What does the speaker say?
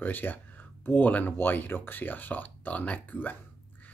Puolenvaihdoksia saattaa näkyä.